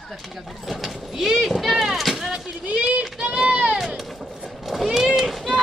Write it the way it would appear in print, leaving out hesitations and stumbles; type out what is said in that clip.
Vista! Vista! Vista!